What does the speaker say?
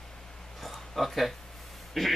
Okay.